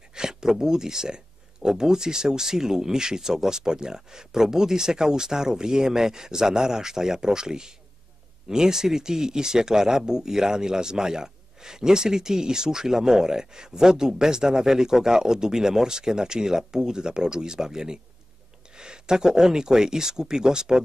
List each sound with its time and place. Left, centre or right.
0.1 s speech: centre